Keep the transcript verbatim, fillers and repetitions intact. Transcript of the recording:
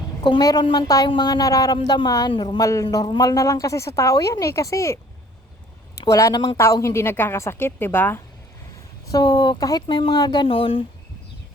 Kung meron man tayong mga nararamdaman, normal, normal na lang kasi sa tao yan eh. Kasi wala namang taong hindi nagkakasakit, 'di ba? So, kahit may mga ganun,